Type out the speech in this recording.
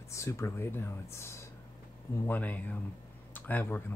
It's super late now. It's 1 a.m. I have work in the